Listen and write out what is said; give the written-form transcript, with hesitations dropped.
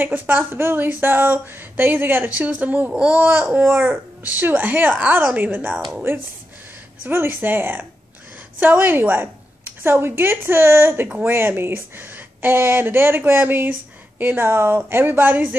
Take responsibility, so they either got to choose to move on or shoot, hell, I don't even know. It's really sad. So anyway, so we get to the Grammys, and the day of the Grammys, you know, everybody's